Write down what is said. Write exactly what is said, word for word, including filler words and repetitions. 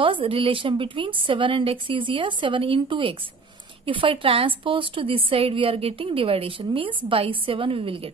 Relation between seven and x is here, seven into x. If I transpose to this side, we are getting dividation, means by seven we will get.